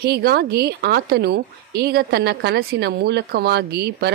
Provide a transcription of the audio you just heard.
ಹೀಗಾಗಿ ಆತನು ಈಗ ತನ್ನ ಕನಸಿನ ಮೂಲಕವಾಗಿ.